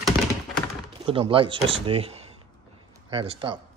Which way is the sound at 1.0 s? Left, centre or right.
Centre.